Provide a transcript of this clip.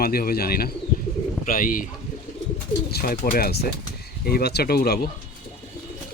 মাদি হবে জানি না, প্রায় 6 পরে আছে। এই বাচ্চাটাও উড়াবো।